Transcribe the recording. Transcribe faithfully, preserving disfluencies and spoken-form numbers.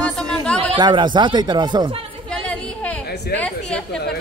La abrazaste y te abrazó. Yo le dije, Es cierto, es cierto, este.